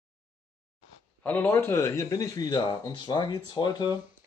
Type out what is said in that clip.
Hallo Leute, hier bin ich wieder. Und zwar geht's heute